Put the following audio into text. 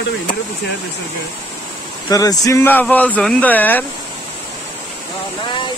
तर Simba falls हो नि त यार।